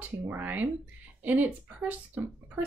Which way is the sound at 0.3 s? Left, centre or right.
Right.